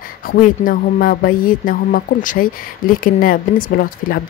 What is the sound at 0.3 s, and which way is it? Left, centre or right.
Speech, left.